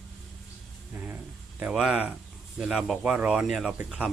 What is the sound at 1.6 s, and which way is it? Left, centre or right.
Speech, centre.